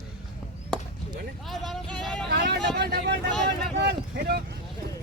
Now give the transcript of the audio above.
Double double double double.